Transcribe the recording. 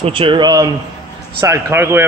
With your side cargo.